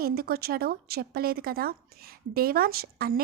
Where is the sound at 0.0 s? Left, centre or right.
Right.